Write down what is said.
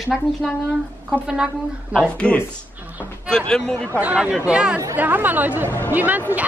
Schnack nicht lange, Kopf in den Nacken. Nein, auf geht's. Sind im Moviepark angekommen. Ja, ist der Hammer, Leute. Wie man es nicht